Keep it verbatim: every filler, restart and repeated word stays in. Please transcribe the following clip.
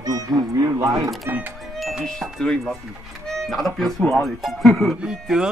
Do bueiro lá, aquele bicho estranho lá. Nada pessoal, né, tio? Então.